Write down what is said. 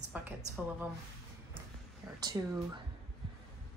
Buckets full of them. There are two.